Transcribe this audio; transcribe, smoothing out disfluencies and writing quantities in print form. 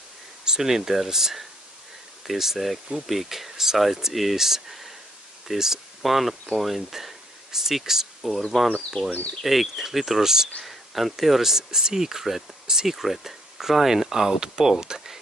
Cylinders, this cubic size is this 1.6 or 1.8 liters, and there is secret drain out bolt.